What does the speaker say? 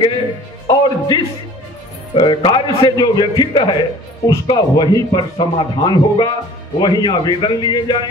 और जिस कार्य से जो व्यथित है उसका वहीं पर समाधान होगा, वहीं आवेदन लिए जाएंगे।